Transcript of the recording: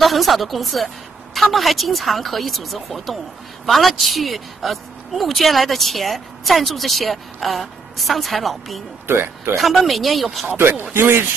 很少的工资，他们还经常可以组织活动，完了去募捐来的钱赞助这些伤残老兵。他们每年有跑步。对，因为。